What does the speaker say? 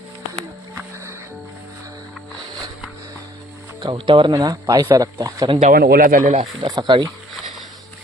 गवतावर ना पाय सरकता, कारण दवान ओला झालेला असता सकाळी.